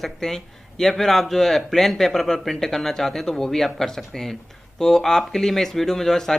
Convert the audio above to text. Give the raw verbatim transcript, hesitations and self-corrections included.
सकते हैं, या फिर आप जो है प्लेन पेपर पर प्रिंट करना चाहते हैं तो वो भी आप कर सकते हैं। तो आपके लिए मैं इस वीडियो में जो है सारी।